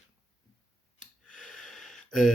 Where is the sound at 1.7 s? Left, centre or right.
Centre.